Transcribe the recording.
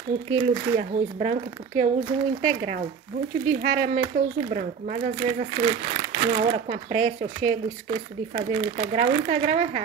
1 quilo de arroz branco, porque eu uso o integral. Muito de raramente eu uso branco, mas às vezes assim, uma hora com a pressa eu chego, esqueço de fazer o integral. O integral é